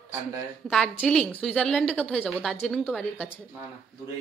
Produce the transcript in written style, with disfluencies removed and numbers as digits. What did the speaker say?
ঠান্ডায়। দার্জিলিং, সুইজারল্যান্ডে কোথায় যাবো? দার্জিলিং তো বাড়ির কাছে। না না, দূরে।